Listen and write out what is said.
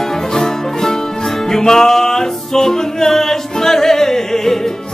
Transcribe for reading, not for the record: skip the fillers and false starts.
E o mar sobe nas marés.